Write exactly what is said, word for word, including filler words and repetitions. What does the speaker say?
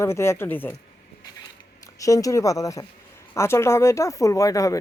ভিতরে একটা design, century পাতা দেখেন। আঁচলটা হবে এটা, ফুল বডিটা হবে।